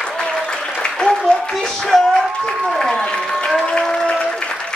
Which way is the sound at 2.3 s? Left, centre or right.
Centre.